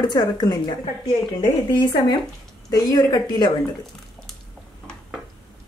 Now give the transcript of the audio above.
ചേർക്കുന്നില്ല. കട്ടിയായിട്ടുണ്ട്. ഇത് ഈ സമയം ഈ ഒരു കട്ടിയിലാണ് വേണ്ടത്.